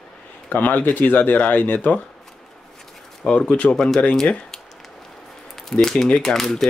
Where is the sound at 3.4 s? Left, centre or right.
Left.